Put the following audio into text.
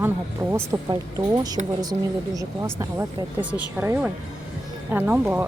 Манго просто пальто, щоб ви розуміли, дуже класне, але 5000 гривень. Ну, бо